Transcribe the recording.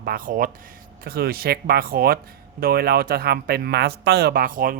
บาร์โค้ดก็คือเช็คบาร์โค้ดโดยเราจะทำเป็น master barcode.